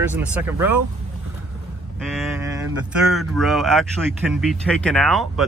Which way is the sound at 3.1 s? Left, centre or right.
Centre.